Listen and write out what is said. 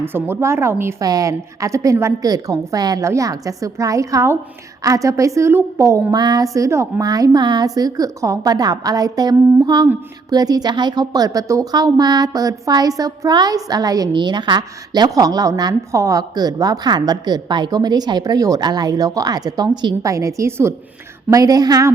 สมมุติว่าเรามีแฟน อาจจะเป็นวันเกิดของแฟนแล้วอยากจะเซอร์ไพรส์เขาอาจจะไปซื้อลูกโป่งมาซื้อดอกไม้มาซื้อของประดับอะไรเต็มห้อง เพื่อที่จะให้เขาเปิดประตูเข้ามาเปิดไฟเซอร์ไพรส์อะไรอย่างนี้นะคะ แล้วของเหล่านั้นพอเกิดว่าผ่านวันเกิดไปก็ไม่ได้ใช้ประโยชน์อะไร แล้วก็อาจจะต้องทิ้งไปในที่สุด ไม่ได้ห้าม